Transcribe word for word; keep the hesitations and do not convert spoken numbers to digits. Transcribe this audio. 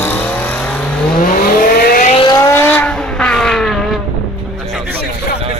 That sounds fucking.